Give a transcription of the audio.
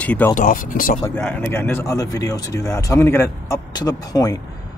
T-belt off and stuff like that. And again, there's other videos to do that. So I'm going to get it up to the point.